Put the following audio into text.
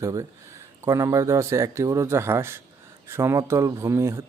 হবে। ক নাম্বার দেওয়া আছে, একটি উড়োজাহাজ সমতল ভূমি।